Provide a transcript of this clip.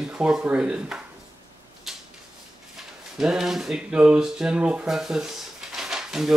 Incorporated. Then it goes general preface and goes.